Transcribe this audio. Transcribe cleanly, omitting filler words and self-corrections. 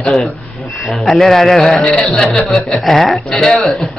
അല്ലേ രാജേഷ്?